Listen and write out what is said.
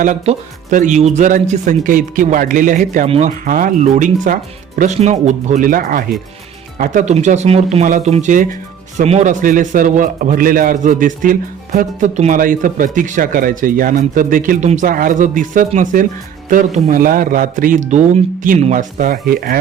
लागतो. तर युजरांची संख्या इतकी वाढलेली आहे, त्यामुळं हा लोडिंगचा प्रश्न उद्भवलेला आहे. आता तुमच्यासमोर तुम्हाला तुमचे समोर असलेले सर्व भरलेले अर्ज दिसतील. फक्त तुम्हाला इथं प्रतीक्षा करायचे. यानंतर देखील तुमचा अर्ज दिसत नसेल तर तुम्हाला रात्री 2-3 वाजता हे ॲप.